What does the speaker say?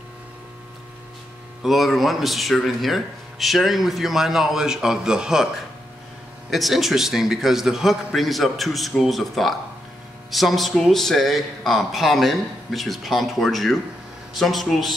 Hello everyone, Mr. Shervin here, sharing with you my knowledge of the hook. It's interesting because the hook brings up two schools of thought. Some schools say palm in, which is palm towards you. Some schools